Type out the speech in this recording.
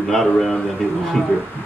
Not around any longer.